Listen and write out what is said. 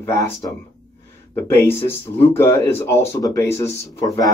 Vastum. The bassist, Luca, is also the bassist for